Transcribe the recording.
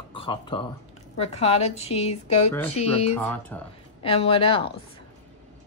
Ricotta. Ricotta cheese, goat Fresh cheese. Ricotta. And what else?